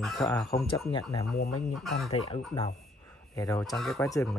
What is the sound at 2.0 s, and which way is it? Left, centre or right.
Speech, left.